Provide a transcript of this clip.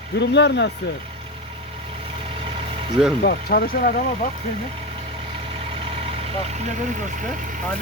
Durumlar nasıl? Güzel mi? Bak çalışan adama bak beni. Bak bir de beni göster.